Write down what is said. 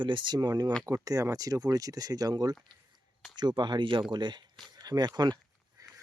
চলে এসেছি morning walk করতে আমার চিরপরিচিত সেই জঙ্গল, চৌপাহাড়ি জঙ্গলে। আমি এখন।